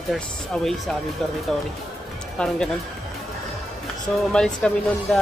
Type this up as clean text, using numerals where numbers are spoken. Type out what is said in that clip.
Meters away sa aming dormitory. Parang ganun. So umalis kami noon.